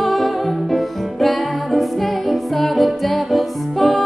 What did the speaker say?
Rattlesnakes are the devil's spawn.